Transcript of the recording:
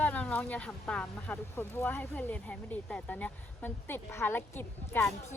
ก็น้องๆอย่าทำตามนะคะ ทุกคนเพราะว่าให้เพื่อนเรียนแทนไม่ดี แต่ตอนเนี้ยมันติดภารกิจการที่